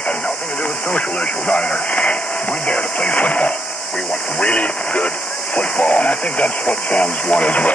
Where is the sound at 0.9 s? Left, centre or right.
Left.